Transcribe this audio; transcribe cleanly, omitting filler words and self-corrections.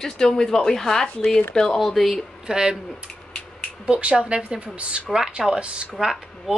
Just done with what we had. Leah's built all the bookshelf and everything from scratch out of scrap wood.